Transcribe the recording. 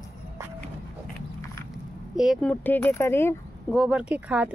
एक मुट्ठी के करीब गोबर की खाद।